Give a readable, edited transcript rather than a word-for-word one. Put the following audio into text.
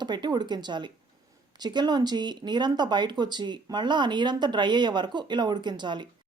పెట్టి ఉడికించాలి. చికెన్లోంచి నీరంతా బయటకు వచ్చి మళ్ళీ ఆ నీరంతా డ్రై అయ్యే వరకు ఇలా ఉడికించాలి.